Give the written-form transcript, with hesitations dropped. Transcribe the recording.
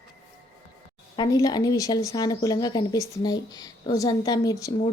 పనిలో అన్ని విషయాలు సానుకూలంగా కనిపిస్తున్నాయి. రోజంతా మీరు మూడ్.